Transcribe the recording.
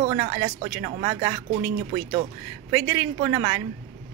Ng alas 8 ng umaga, kunin nyo po ito. Pwede rin po naman.